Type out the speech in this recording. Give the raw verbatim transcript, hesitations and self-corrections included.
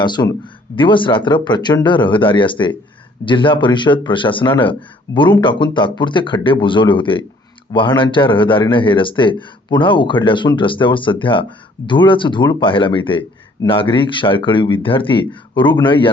असून दिवस रात्र प्रचंड रहदारी असते. जिल्हा परिषद प्रशासनानं बुरूम टाकून तात्पुरते खड्डे बुजवले होते. वाहनांच्या रहदारीनं हे रस्ते पुन्हा उखडले असून रस्त्यावर सध्या धूळच धूळ पाहायला मिळते. नागरिक, शाळकरी विद्यार्थी, रुग्ण.